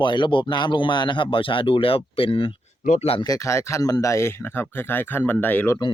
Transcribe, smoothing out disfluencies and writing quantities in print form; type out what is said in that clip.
ปล่อยระบบน้ำลงมานะครับบ่าวชาดูแล้วเป็นลดหลั่นคล้ายๆขั้นบันไดนะครับ คล้ายๆขั้นบันไดลดลง